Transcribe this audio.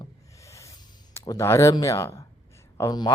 ಒಂದು ಅರಣ್ಯ ಅವನು.